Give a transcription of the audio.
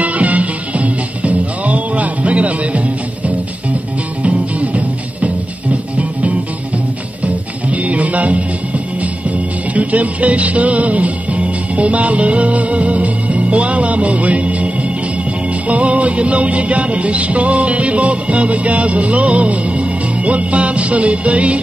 All right, bring it up, baby. Yield not to temptation, oh my love, while I'm away. Oh, you know you gotta be strong, leave all the other guys alone. One fine sunny day.